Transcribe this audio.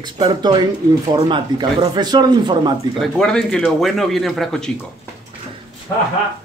Experto en informática, profesor de informática. Recuerden que lo bueno viene en frasco chico.